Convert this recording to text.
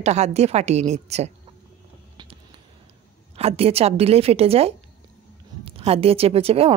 এটা হাত দিয়ে ফাটিয়ে নিচ্ছে, হাত দিয়ে চাপ দিলেই ফেটে যায়। হাত দিয়ে চেপে চেপে।